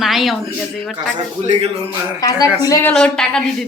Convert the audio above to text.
নাই আমাদের কাছে। এবার টাকা খুলে গেল আমার। টাকা খুলে গেল, টাকা দিতে।